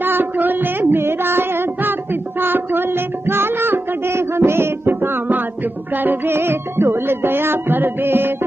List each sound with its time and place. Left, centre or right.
0.0 s music: right